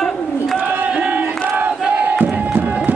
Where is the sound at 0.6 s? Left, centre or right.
Right.